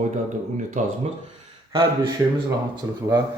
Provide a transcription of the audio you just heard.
Boydadır unitazımız. Hər bir şeyimiz rahatçılıqla.